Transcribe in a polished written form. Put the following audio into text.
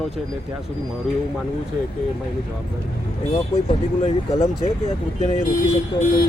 છે, એટલે ત્યાં સુધી મારું એવું માનવું છે કે એમાં એની જવાબદારી નથી. એમાં કોઈ પર્ટિક્યુલર એવી કલમ છે કે આ કૃત્યને એ રોકી શકતો હતો?